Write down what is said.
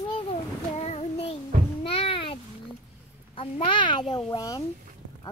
Little girl named Maddie, a Madeline.